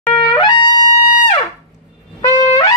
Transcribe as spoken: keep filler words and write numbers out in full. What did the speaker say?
(no speech)